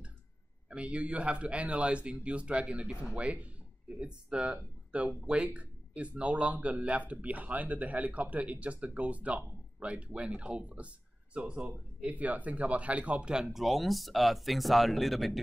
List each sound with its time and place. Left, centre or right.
0.7 s speech: centre